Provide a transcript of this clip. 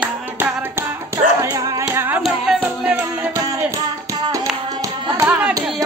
घर काका आया, बल्ले, बल्ले, बल्ले, बल्ले। दादी।